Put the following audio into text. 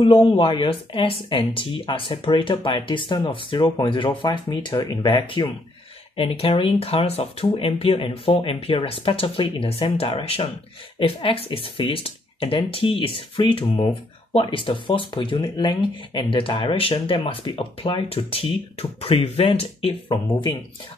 Long wires S and T are separated by a distance of 0.05 meter in vacuum and carrying currents of 2 ampere and 4 ampere respectively in the same direction. If X is fixed and then T is free to move, what is the force per unit length and the direction that must be applied to T to prevent it from moving?